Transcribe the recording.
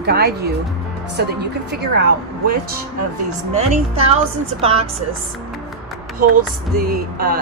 Guide you so that you can figure out which of these many thousands of boxes holds the